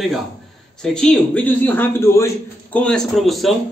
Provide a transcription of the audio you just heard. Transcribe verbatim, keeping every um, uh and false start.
Legal. Certinho? Videozinho rápido hoje com essa promoção.